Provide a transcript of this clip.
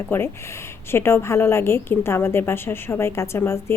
করে, সেটাও ভালো লাগে। কিন্তু আমাদের বাসার সবাই কাঁচা মাছ দিয়ে।